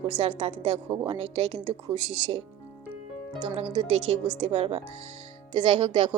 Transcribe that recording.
করছে। আর তাতে দেখো অনেকটাই কিন্তু খুশি সে, তোমরা কিন্তু দেখেই বুঝতে পারবা। তো যাই হোক দেখো।